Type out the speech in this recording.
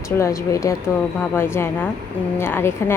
চলে আসবে এটা তো ভাবাই যায় না। আর এখানে।